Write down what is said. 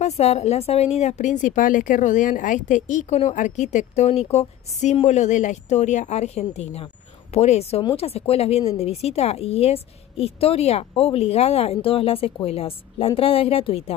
Pasar las avenidas principales que rodean a este ícono arquitectónico, símbolo de la historia argentina. Por eso, muchas escuelas vienen de visita y es historia obligada en todas las escuelas. La entrada es gratuita.